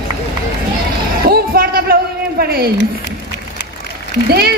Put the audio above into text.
Un fort aplaudiment per ells. Des